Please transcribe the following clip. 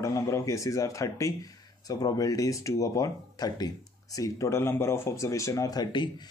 Total number of cases are 30, so probability is 2 upon 30. See, total number of observation are 30.